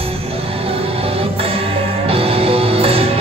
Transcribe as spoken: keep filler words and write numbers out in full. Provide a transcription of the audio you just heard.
(no speech)